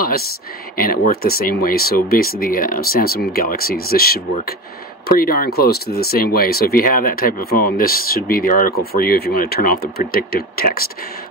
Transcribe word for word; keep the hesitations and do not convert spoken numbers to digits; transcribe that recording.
And it worked the same way. So basically, uh, Samsung Galaxies, this should work pretty darn close to the same way. So if you have that type of phone, this should be the article for you if you want to turn off the predictive text.